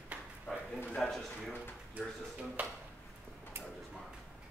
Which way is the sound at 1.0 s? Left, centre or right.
Centre.